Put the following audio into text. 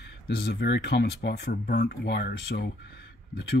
This is a very common spot for burnt wires. So the two